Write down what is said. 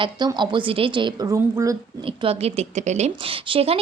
একদম অপোজিটে যে রুমগুলো একটু আগে দেখতে পেলে, সেখানে।